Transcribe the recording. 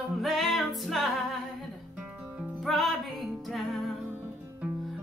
Landslide brought me down.